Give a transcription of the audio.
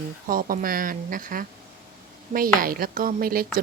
พอประมาณนะคะ ไม่ใหญ่แล้วก็ไม่เล็กจน